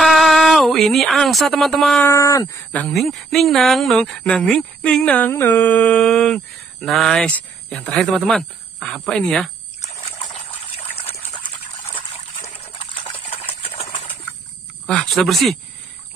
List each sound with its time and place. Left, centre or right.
0.0 s a sound: centre
2.0 s speech: left
2.9 s speech: centre
7.2 s speech: centre
8.0 s speech: centre
11.3 s water: left
15.0 s speech: centre